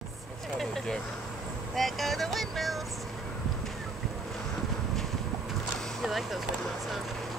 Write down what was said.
That's how they do. There go the windmills. You like those windmills, huh?